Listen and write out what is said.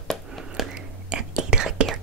En iedere keer.